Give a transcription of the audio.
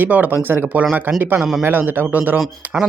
தீபாவோட ஃபங்க்ஷனுக்கு போகலன்னா கண்டிப்பாக நம்ம மேலே வந்து டவுட் வந்துடும். ஆனால்